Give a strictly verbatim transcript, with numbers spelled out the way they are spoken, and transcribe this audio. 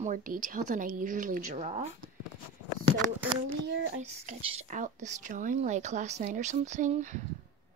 More detail than I usually draw. So earlier I sketched out this drawing like last night or something.